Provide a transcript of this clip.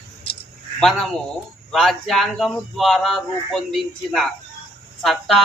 మనము రాజ్యాంగము ద్వారా రూపొందించిన చట్టాలు.